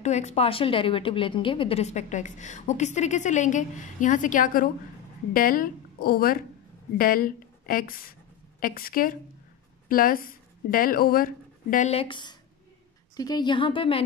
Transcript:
To x partial derivative लेंगे with respect to x. वो किस तरीके से लेंगे, यहाँ से क्या करो, del over del x x square plus del over del x, ठीक है। यहाँ पे मैंने।